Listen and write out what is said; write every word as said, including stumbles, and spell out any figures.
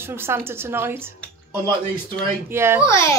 From Santa tonight. Unlike these three. Yeah.